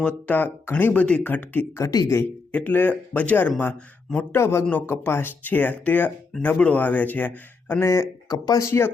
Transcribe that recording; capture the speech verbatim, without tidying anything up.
ગુણવત્તા ઘણી બધી ઘટકી ઘટી ગઈ, એટલે બજારમાં મોટાભાગનો કપાસ છે તે નબળો આવે છે અને કપાસિયા.